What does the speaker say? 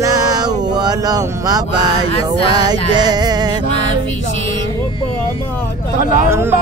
Aláwọ̀ Ọlọ́run má bàa yọ̀ wá jẹ́. Máa fi ṣe. Ọlọ́run.